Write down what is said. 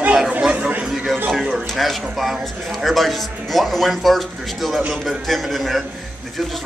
No matter what roping you go to or national finals, everybody's wanting to win first, but there's still that little bit of timid in there. And if you'll just